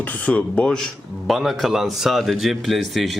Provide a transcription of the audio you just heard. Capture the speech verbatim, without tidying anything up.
Kutusu boş. Bana kalan sadece PlayStation.